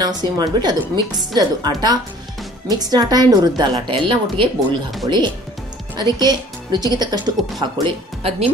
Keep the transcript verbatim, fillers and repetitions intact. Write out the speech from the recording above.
ನಾವು ಸೇವ್ ಮಾಡಿಬಿಟ್ಟು ಅದು ಮಿಕ್ಸ್ಡ್, ಅದು ಆಟ ಮಿಕ್ಸ್ಡ್ ಆಟ ಆ್ಯಂಡ್ ಉರುದ್ದಾಲ್ ಆಟ ಎಲ್ಲ ಒಟ್ಟಿಗೆ ಬೌಲ್ಗೆ ಹಾಕ್ಕೊಳ್ಳಿ. ಅದಕ್ಕೆ ರುಚಿಗೆ ತಕ್ಕಷ್ಟು ಉಪ್ಪು ಹಾಕ್ಕೊಳ್ಳಿ. ಅದು ನಿಮ್ಮ.